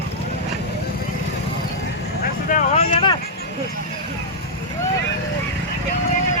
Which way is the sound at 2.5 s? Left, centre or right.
Left.